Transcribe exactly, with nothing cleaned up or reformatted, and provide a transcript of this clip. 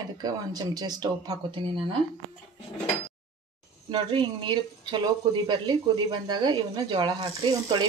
ಅದಕ್ಕೆ ಒಂದು ಚಮಚ ಅಷ್ಟು ಉಪ್ಪು ಹಾಕೋತೀನಿ ನಾನು. ನೋಡ್ರಿ, ಹಿಂಗೆ ನೀರು ಚಲೋ ಕುದಿ ಬರಲಿ. ಕುದಿ ಬಂದಾಗ ಇವನ್ನ ಜೋಳ ಹಾಕ್ರಿ. ಒಂದು ತೊಳೆ.